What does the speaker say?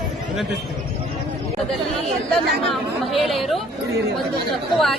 ವಿನಂತಿಸ್ತೀನಿ. ಎಲ್ಲ ನಮ್ಮ ಮಹಿಳೆಯರು ಒಂದು ತತ್ವವಾಗಿ.